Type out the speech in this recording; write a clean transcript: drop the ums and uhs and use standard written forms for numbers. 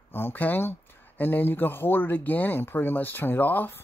Okay, and then you can hold it again and pretty much turn it off.